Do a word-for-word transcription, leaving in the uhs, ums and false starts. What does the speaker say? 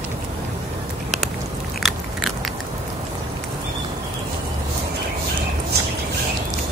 (no speech)